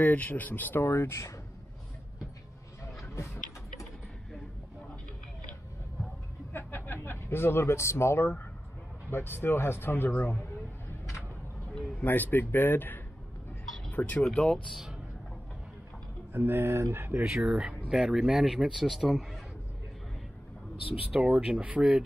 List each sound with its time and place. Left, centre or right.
0.0 s speech: left
0.8 s speech: left
2.8 s a sound: left
6.5 s a sound: left
9.1 s speech: left
12.0 s speech: left
14.2 s speech: centre
16.3 s speech: right
17.5 s speech: centre
20.8 s speech: right